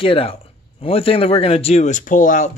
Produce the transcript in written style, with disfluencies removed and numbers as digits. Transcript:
Get out. The only thing that we're going to do is pull out